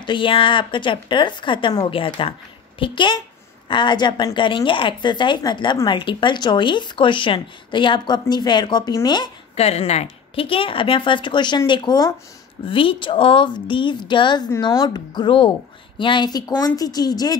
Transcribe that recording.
तो यहाँ आपका चैप्टर्स ख़त्म हो गया था, ठीक है। आज अपन करेंगे एक्सरसाइज, मतलब multiple choice question. तो ये आपको अपनी फेयर कॉपी में करना है, ठीक है। अब यहाँ फर्स्ट क्वेश्चन देखो, which of these does not grow. यहाँ ऐसी कौन सी चीज़ है?